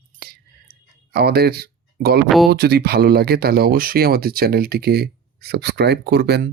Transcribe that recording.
আমাদের গল্প যদি ভালো লাগে তাহলে অবশ্যই আমাদের চ্যানেলটিকে সাবস্ক্রাইব করবেন।